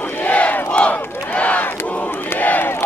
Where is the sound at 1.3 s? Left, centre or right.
Left.